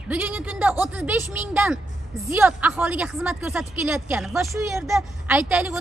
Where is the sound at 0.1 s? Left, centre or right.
Centre.